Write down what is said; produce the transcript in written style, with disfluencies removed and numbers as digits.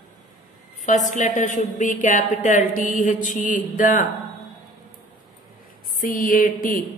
First letter should be capital. T H E, the. C A T.